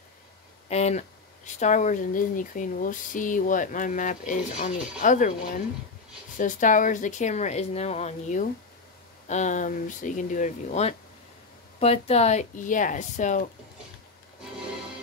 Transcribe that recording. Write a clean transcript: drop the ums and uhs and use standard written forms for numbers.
And Star Wars and Disney Queen, we'll see what my map is on the other one. So Star Wars, the camera is now on you. So you can do whatever you want. But, yeah, so.